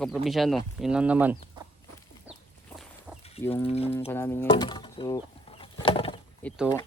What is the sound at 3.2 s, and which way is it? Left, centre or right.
Livestock, centre.